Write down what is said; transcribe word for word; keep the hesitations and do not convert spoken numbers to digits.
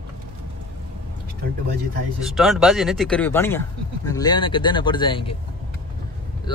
સ્ટંટબાજી થાય છે. સ્ટન્ટ બાજી નથી કરવી ભાણિયા, લેને કે દેને પડ જાએંગે.